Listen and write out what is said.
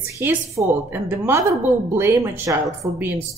It's his fault. And the mother will blame a child for being